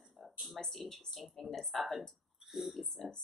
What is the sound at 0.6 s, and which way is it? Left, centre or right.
Speech, centre.